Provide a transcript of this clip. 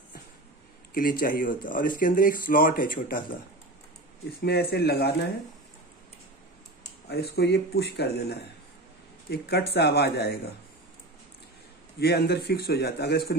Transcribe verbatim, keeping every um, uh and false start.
के लिए चाहिए होता है। और इसके अंदर एक स्लॉट है छोटा सा, इसमें ऐसे लगाना है और इसको ये पुश कर देना है, एक कट सा आवाज आएगा, ये अंदर फिक्स हो जाता है। अगर इसको